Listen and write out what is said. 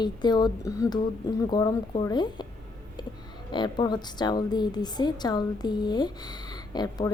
তো দুধ গরম করে এরপর হচ্ছে চাউল দিয়ে দিছি। চাউল দিয়ে এরপরে।